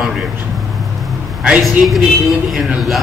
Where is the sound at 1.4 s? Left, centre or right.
Centre.